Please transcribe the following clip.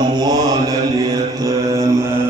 أموال اليتامى.